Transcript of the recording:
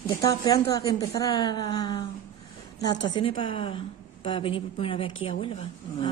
Ya estaba esperando a que empezara las actuaciones para venir por primera vez aquí a Huelva.